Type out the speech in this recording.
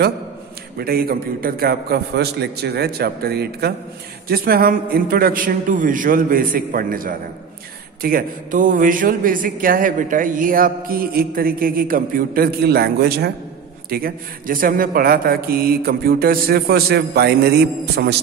बेटा ये कंप्यूटर का आपका फर्स्ट लेक्चर है चैप्टर 8 का, जिसमें हम introduction to visual basic पढ़ने जा रहे हैं। ठीक है, तो विजुअल बेसिक क्या है बेटा? ये आपकी एक तरीके की कंप्यूटर की लैंग्वेज है। ठीक है, जैसे हमने पढ़ा था कि कंप्यूटर सिर्फ और सिर्फ बाइनरी समझ।